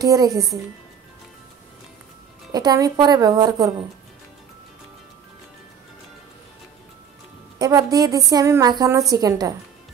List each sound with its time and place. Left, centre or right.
0.0 s a woman's voice: centre
2.5 s a woman's voice: centre
7.5 s a woman's voice: centre